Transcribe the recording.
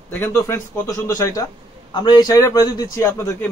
দেখেন তো ফ্রেন্ডস কত সুন্দর শাড়িটা। আমরা এই শাড়িটার প্রাইস দিচ্ছি আপনাদেরকে।